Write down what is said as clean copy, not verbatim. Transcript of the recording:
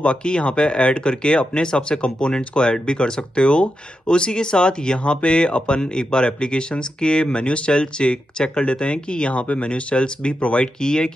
बाकी यहाँ पे ऐड करके अपने हिसाब से कंपोनेंट्स को ऐड भी कर सकते हो। उसी के साथ यहाँ पे अपन एक बार एप्लीकेशंस के menu style check कर लेते हैं कि यहाँ पे मेन्यू स्टाइल्स भी प्रोवाइड की है।